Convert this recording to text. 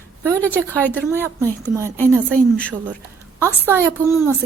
Böylece kaydırma yapma ihtimali en aza inmiş olur. Asla yapılmaması.